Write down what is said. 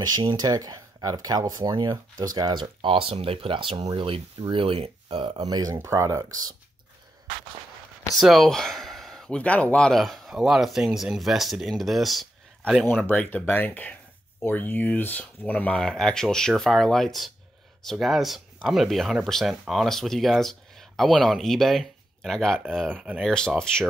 Machinetek out of California. Those guys are awesome. They put out some really, really amazing products. So we've got a lot of things invested into this. I didn't want to break the bank or use one of my actual Surefire lights. So guys, I'm going to be 100% honest with you guys. I went on eBay and I got an Airsoft